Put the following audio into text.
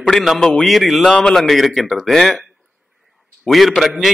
எப்படி நம்ம உயிர் இல்லாமல் அங்க இருக்கின்றது, உயிர் பிரக்ஞை.